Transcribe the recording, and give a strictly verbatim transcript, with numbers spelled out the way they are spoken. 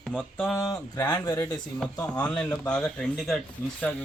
మొత్తం grand varieties. ఈ మొత్తం ఆన్లైన్లో బాగా ట్రెండీగా ఇన్స్టా.